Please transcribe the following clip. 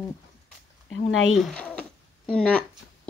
Es una I. Una.